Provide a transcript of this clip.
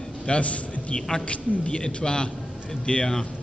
Dass die Akten, die etwa der